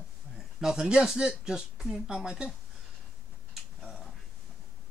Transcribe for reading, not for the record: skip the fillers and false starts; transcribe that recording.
Nothing against it, just not my thing.